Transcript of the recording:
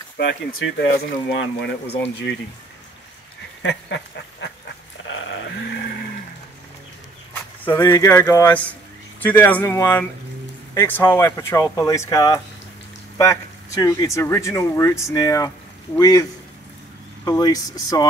Back in 2001 when it was on duty. So there you go, guys. 2001 ex-Highway Patrol police car, back to its original roots now with police sign.